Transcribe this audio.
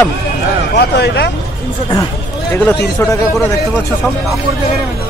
কত এটা? এগুলো 300 টাকা করে দেখতে পাচ্ছ সব।